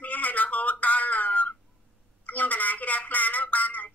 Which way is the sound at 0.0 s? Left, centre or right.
Left.